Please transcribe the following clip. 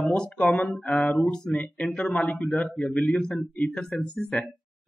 Most common roots में intermolecular या Williamson ether synthesis है।